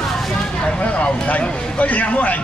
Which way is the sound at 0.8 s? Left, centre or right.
Left.